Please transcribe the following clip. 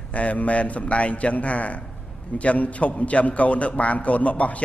តែមិនមែនសំដែងអញ្ចឹងថាអញ្ចឹងឈប់ចិញ្ចឹមកូនទៅបានកូនមកបោះ។